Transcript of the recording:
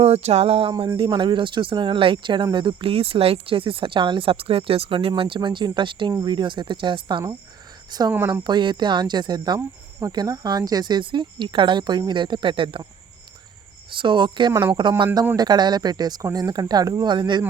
చాలా మంది మన వీడియోస్ చూస్తున్నారు కానీ లైక్ చేయడం లేదు. ప్లీజ్ లైక్ చేసి ఛానల్ని సబ్స్క్రైబ్ చేసుకోండి. మంచి మంచి ఇంట్రెస్టింగ్ వీడియోస్ అయితే చేస్తాను. సో మనం పొయ్యి అయితే ఆన్ చేసేద్దాం, ఓకేనా? ఆన్ చేసేసి ఈ కడాయి పొయ్యి మీద అయితే పెట్టేద్దాం. సో ఓకే, మనం ఒక మందం ఉండే కడాయిలో పెట్టేసుకోండి, ఎందుకంటే అడుగు అనేది.